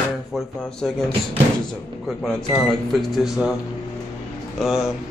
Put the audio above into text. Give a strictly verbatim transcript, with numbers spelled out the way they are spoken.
forty-five seconds, which is a quick amount of time I can fix this uh, um.